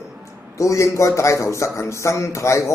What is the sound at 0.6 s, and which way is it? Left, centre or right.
Speech, left.